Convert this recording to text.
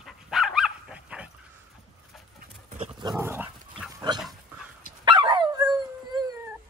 (no speech)